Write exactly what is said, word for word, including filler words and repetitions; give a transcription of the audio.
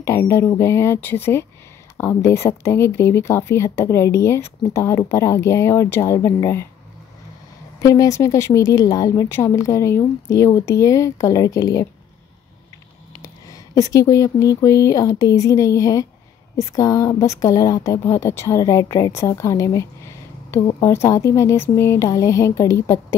Tender हो गए हैं अच्छे से। आप देख सकते हैं कि ग्रेवी काफ़ी हद तक रेडी है, इसमें तार ऊपर आ गया है और जाल बन रहा है। फिर मैं इसमें कश्मीरी लाल मिर्च शामिल कर रही हूँ, ये होती है कलर के लिए। इसकी कोई अपनी कोई तेज़ी नहीं है, इसका बस कलर आता है बहुत अच्छा रेड रेड सा खाने में। तो और साथ ही मैंने इसमें डाले हैं कड़ी पत्ते।